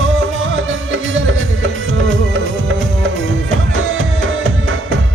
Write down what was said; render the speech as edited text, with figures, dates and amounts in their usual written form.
మా కంటికి జరగనిపించు. స్వామి.